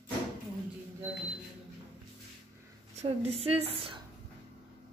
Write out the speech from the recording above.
So this is.